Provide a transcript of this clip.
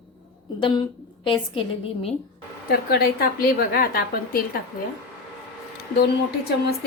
एकदम पेस्ट केलेली मी. तर कढई तापली बघा, आता आपण तेल टाकूया. 2 मोठे चम्मच.